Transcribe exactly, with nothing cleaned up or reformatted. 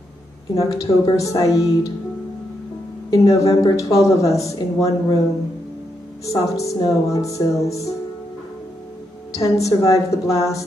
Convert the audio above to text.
In October, Saeed. In November, twelve of us in one room. Soft snow on sills. Ten survived the blast.